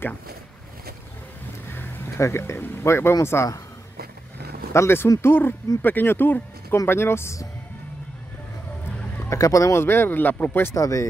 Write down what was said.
Vamos a darles un tour, un pequeño tour, compañeros. Acá podemos ver la propuesta de